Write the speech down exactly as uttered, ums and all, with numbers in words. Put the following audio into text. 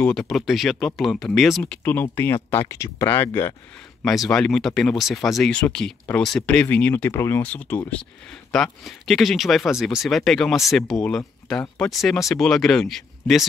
Outra, proteger a tua planta, mesmo que tu não tenha ataque de praga, mas vale muito a pena você fazer isso aqui, para você prevenir não ter problemas futuros, tá? O que que a gente vai fazer? Você vai pegar uma cebola, tá? Pode ser uma cebola grande, desse